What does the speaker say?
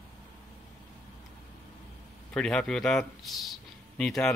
Pretty happy with that. Need to add